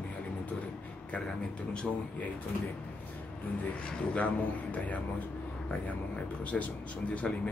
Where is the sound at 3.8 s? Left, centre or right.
Left.